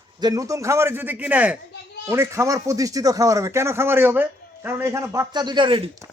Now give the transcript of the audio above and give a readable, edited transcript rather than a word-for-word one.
যে নতুন খামারে যদি কিনে উনি খামার প্রতিষ্ঠিত খামার হবে। কেন খামারই হবে? কারণ এখানে বাচ্চা দুইটা রেডি।